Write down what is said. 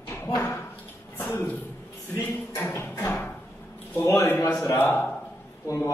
One, two, three、カンカン。ここまでいきましたら、今度は。